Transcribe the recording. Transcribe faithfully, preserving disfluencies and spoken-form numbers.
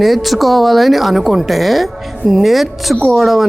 నేర్చుకోవాలని అనుకుంటే నేర్చుకోవడం.